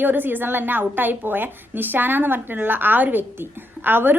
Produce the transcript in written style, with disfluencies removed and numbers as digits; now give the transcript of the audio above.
ഈ ഒരു സീസണിൽ തന്നെ ഔട്ടായി പോയ നിഷാന എന്ന് പറഞ്ഞിട്ടുള്ള ആ ഒരു വ്യക്തി, അവരും.